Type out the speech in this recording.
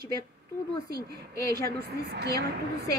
Tiver tudo assim, já no esquema, tudo certo.